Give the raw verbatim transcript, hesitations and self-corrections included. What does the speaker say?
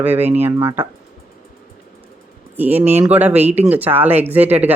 ఇరవై అయినాయి అనమాట. నేను కూడా వెయిటింగ్ చాలా ఎగ్జైటెడ్గా.